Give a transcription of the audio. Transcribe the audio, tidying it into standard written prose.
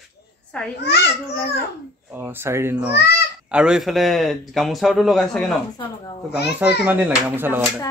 4 দিনত এযোৰ ওলাই যায়। অঁ, 4 দিন ন। আৰু এইফালে গামোচাওতো লগাই চাগে ন? গামোচা লগাও। তো গামোচা কিমান দিন লাগে গামোচা লগাওঁতে?